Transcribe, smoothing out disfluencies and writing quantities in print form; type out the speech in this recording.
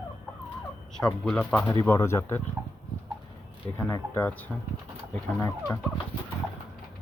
সবগুলা পাহাড়ি বড় জাতের। এখানে একটা আছে, এখানে একটা।